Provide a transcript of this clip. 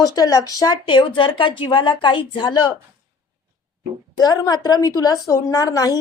गोष्ट लक्षात ठेव, जर का जीवाला काही झालं तर मात्र मी तुला सोडणार नाही.